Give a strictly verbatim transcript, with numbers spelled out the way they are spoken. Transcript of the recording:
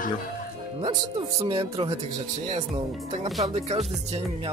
Znaczy to w sumie trochę tych rzeczy jest, no tak naprawdę każdy dzień miał.